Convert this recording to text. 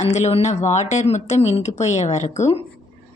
అందులో ఉన్న వాటర్ మొత్తం ఇంకిపోయే వరకు.